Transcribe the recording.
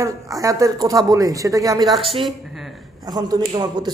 আয়াতের কথা বলে সেটাকে আমি রাখছি। হ্যাঁ। এখন তুমি তোমার প্রতি।